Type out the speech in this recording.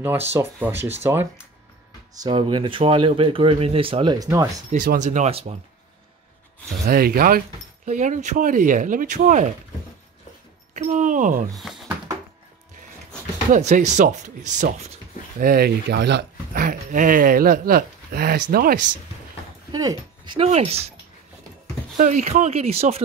Nice soft brush this time. So we're going to try a little bit of grooming this side. Look, it's nice. This one's a nice one. So there you go. Look, you haven't tried it yet. Let me try it. Come on. Look, see, it's soft. It's soft. There you go. Look. There, look, look. It's nice. Isn't it? It's nice. Look, you can't get any softer.